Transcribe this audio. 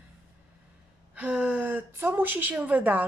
Co musi się wydarzyć?